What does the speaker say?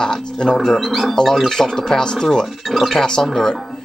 in order to allow yourself to pass through it, or pass under it.